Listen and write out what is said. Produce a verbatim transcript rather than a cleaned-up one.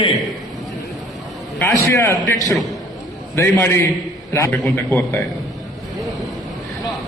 ಕಾಶಿಯ ಅಧ್ಯಕ್ಷರು ದಯಮಾಡಿ ಬೇಕು ಅಂತ ಕೋರ್ತಾ ಇದ್ದಾರೆ.